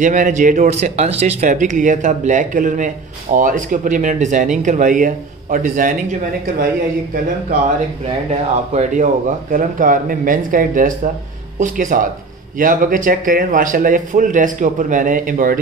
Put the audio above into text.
ये मैंने J dot से अनस्टिच फैब्रिक लिया था ब्लैक कलर में और इसके ऊपर ये मैंने डिज़ाइनिंग करवाई है। और डिज़ाइनिंग जो मैंने करवाई है ये कलमकार एक ब्रांड है, आपको आइडिया होगा। कलमकार में मेंस का एक ड्रेस था, उसके साथ ये आप अगर चेक करें माशाल्लाह ये फुल ड्रेस के ऊपर मैंने एम्ब्रॉयडरी।